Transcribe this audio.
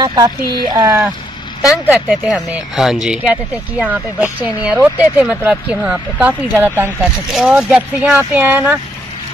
काफी तंग करते थे हमें। हाँ जी। कहते थे कि यहाँ पे बच्चे नहीं है, रोते थे, मतलब कि वहाँ पे काफी ज्यादा तंग करते थे। और जब से यहाँ पे आए ना।